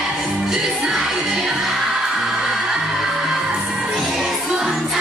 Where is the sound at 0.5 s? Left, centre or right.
Centre.